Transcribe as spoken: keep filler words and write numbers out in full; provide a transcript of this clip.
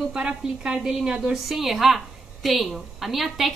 Para aplicar delineador sem errar? Tenho. A minha técnica